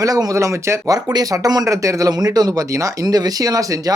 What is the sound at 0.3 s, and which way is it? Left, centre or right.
Speech, right.